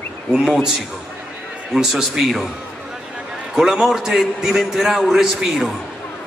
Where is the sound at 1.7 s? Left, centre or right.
Centre.